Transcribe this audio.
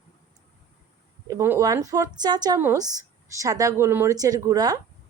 এবং 1/4 চা চামচ সাদা গোলমরিচের গুঁড়া।